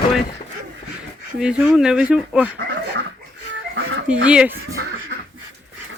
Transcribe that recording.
Ой. Візьму, не візьму. О! Єсть.